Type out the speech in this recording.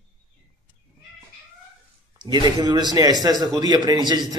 ये देखें व्यूअर्स ने आहिस्ता आहिस्ता खुद ही अपने नीचे जितने।